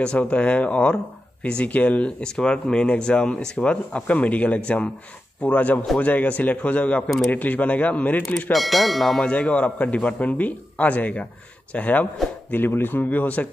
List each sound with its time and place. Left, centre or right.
0.0 s a man's voice: centre
8.5 s speech: centre
9.2 s a man's voice: centre